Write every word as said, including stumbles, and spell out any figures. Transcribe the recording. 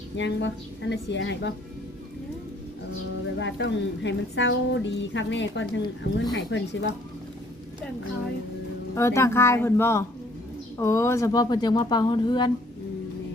ยังบ่ท่านได้เสียให้บ่ เออแบบว่าต้องให้มันเศร้าดีคักแน่ก่อนถึงเอาเงินให้เพิ่นสิบ่ แต่งคาย เออตั้งค่ายเพิ่นบ่ โอ้เฉพาะเพิ่นจึงมาปาฮอดเฮือน อืม